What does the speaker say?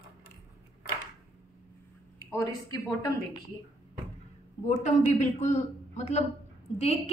और इसकी बॉटम देखिए, बॉटम भी बिल्कुल मतलब देख के।